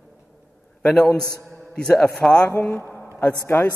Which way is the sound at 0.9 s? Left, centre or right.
Centre.